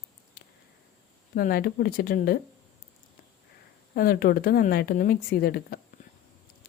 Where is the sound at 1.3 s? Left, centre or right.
Left.